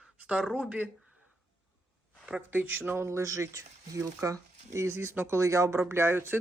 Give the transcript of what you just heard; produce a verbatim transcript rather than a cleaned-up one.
Стар Рубі. Практично он лежить гілка. І, звісно, коли я обробляю.